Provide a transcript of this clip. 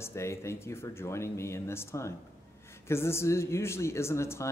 Day. Thank you for joining me in this time. Because this usually isn't a time.